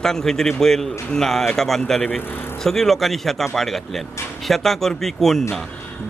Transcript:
खंय तरी बैल ना हेका बांदताले बी सगळीं लोकांनी शेतां पाड घातल्यान, शेतां करपी कोण ना.